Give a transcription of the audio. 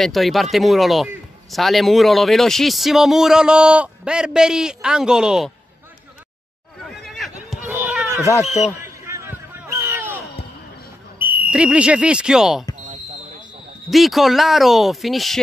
Riparte Murolo, sale Murolo, velocissimo Murolo, Berberi, angolo. Fatto? Triplice fischio di Collaro, finisce.